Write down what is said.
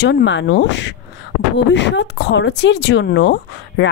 মানুষ ভবিষ্যৎ খরচের জন্য।